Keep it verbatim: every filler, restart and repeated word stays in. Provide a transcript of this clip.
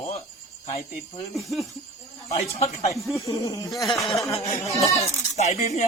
ไข่ติดพื้น ไฟช็อตไข่ ไก่บินเนี่ย